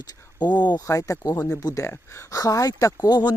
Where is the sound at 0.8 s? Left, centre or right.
Left.